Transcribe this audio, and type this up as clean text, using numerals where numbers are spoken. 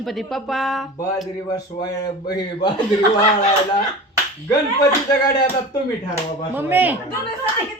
गणपती बाप्पा. बाजरी बसवाय, बाजरी वाळायला गणपतीच्या गाड्या आता तुम्ही ठरवा बसवायला. मम्मी. तुम्ही.